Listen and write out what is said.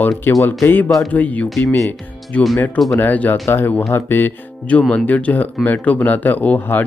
और केवल कई बार जो है यूपी में जो मेट्रो बनाया जाता है वहाँ पे जो मंदिर जो है मेट्रो बनाता है वो हार।